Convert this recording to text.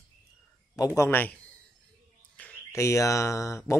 Bốn con này thì bốn.